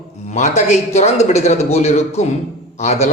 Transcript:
மதகை திறந்து விடுகிறது போலிருக்கும். ஆதலால்.